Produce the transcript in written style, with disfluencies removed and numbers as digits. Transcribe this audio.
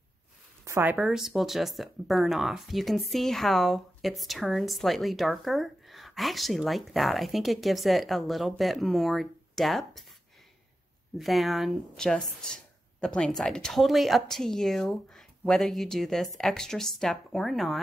Fibers will just burn off. You can see how it's turned slightly darker. I actually like that. I think it gives it a little bit more depth than just the plain side. Totally up to you whether you do this extra step or not.